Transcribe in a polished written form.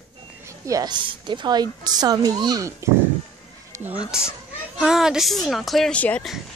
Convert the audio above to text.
Yes, they probably saw me yeet. Yeet. Ah, this is not clearance yet.